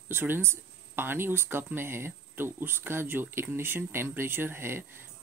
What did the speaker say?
तो स्टूडेंट्स, पानी उस कप में है तो उसका जो इग्निशन टेम्परेचर है।